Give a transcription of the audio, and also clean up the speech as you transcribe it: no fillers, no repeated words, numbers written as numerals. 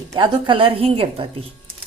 ಅದು ಕಲರ್ ಹಿಂಗಿರ್ತೈತಿ.